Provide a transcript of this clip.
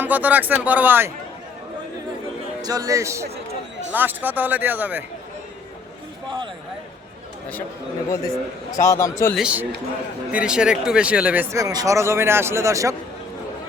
কত রাখছেন বড় ভাই? 40। লাস্ট কত হলে দেওয়া যাবে? দর্শক, উনি বলতে চাওয়া দাম 40, 30-এর একটু বেশি হলে বেচবে। এবং সরজমিনে আসলে দর্শক।